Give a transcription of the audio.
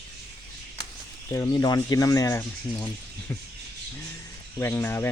แต่ก็มีหนอนกินนำแน่นะครับ หนอน แหว่งหน้าแหว่ง